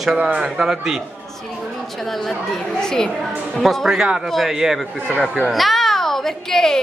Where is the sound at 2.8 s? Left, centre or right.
Centre.